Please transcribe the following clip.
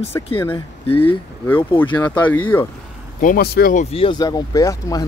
Isso aqui, né? E Leopoldina tá ali, ó. Como as ferrovias eram perto, mas